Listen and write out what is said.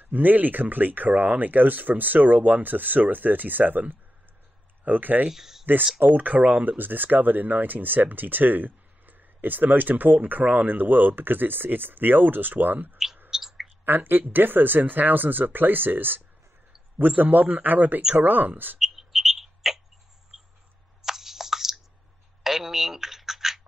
Nearly complete Quran. It goes from Surah 1 to Surah 37. Okay, this old Quran that was discovered in 1972. It's the most important Quran in the world because it's the oldest one. And it differs in thousands of places with the modern Arabic Qurans. Any.